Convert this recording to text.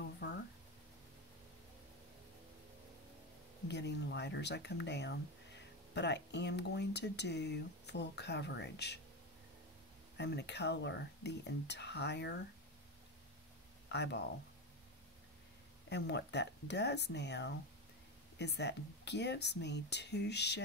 Over, getting lighter as I come down, but I am going to do full coverage. I'm going to color the entire eyeball. And what that does now is that gives me two shades.